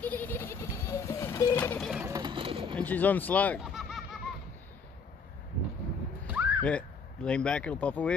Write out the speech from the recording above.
And she's on slow. Yeah, lean back, it'll pop away.